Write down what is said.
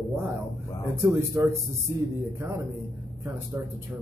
While until he starts to see the economy kind of start to turn.